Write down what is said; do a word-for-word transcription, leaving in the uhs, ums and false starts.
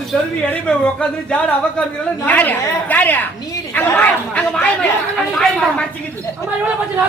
தெருவி எடை போய் உட்காந்து ஜாட அவ காமிக்கிறா. யாரு யாரு? அங்க வாய், அங்க வாய், அங்க வாய் மறைச்சிக்குது. அம்மா, இவ்வளவு பத்தி.